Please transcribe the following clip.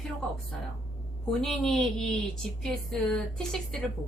필요가 없어요. 본인이 이 GPS T6를 보고.